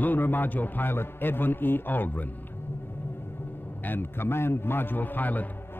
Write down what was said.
Lunar Module Pilot Edwin E. Aldrin and Command Module Pilot